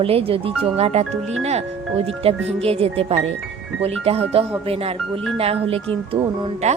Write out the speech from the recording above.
যদি চোঙাটা তুলি না, ওই দিকটা ভেঙে যেতে পারে, গলিটা হয়তো হবে না। আর গলি না হলে কিন্তু উনুনটা